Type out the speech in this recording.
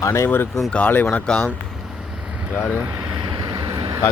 அனைவருக்கும் காலை வணக்கம். யாரு?